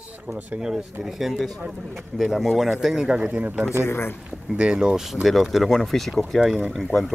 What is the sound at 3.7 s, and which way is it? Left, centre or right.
Speech, left.